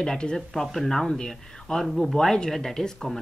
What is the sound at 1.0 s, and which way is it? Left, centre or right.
Speech, centre.